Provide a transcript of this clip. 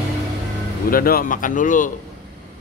Udah dok, makan dulu.